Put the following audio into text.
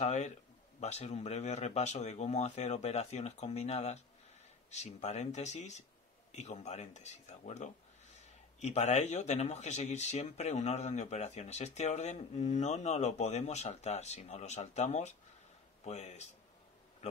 A ver va a ser un breve repaso de cómo hacer operaciones combinadas sin paréntesis y con paréntesis, ¿de acuerdo? Y para ello tenemos que seguir siempre un orden de operaciones. Este orden no nos lo podemos saltar. Si no lo saltamos, pues lo